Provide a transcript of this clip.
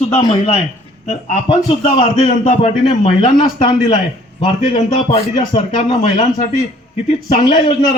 सुद्धा महिला आहे, तर आपण सुद्धा भारतीय जनता पार्टीने महिलांना स्थान दिलं आहे. भारतीय जनता पार्टीच्या सरकारनं महिलांसाठी किती चांगल्या योजना.